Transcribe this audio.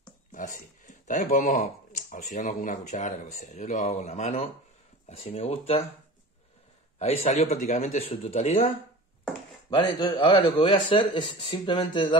Así. También podemos auxiliarnos con una cuchara, lo que sea. Yo lo hago con la mano, así me gusta. Ahí salió prácticamente su totalidad. ¿Vale? Entonces ahora lo que voy a hacer es simplemente dar